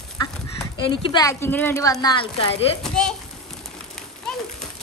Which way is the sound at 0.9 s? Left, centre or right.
Centre.